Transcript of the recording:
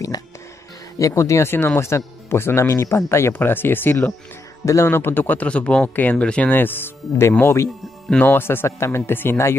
Final. Y a continuación nos muestran pues una mini pantalla, por así decirlo, de la 1.4. Supongo que en versiones de móvil, no sé exactamente si en iOS.